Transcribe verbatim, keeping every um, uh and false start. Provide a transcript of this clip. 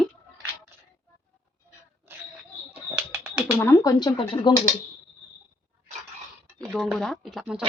ఇప్పుడు మనం కొంచెం కొంచెం గోంగూర, ఈ గోంగూర ఇట్లా మంచిగా.